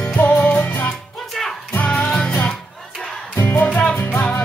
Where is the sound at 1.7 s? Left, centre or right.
Left.